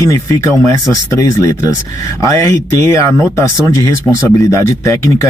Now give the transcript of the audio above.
Significam essas três letras? ART é a anotação de responsabilidade técnica.